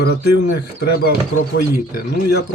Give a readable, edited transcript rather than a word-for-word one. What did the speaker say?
Декоративних треба пропоїти. Ну, я